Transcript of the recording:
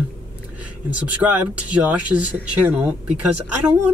And subscribe to Josh's channel because I don't want